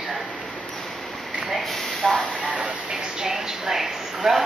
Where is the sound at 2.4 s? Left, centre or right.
Right.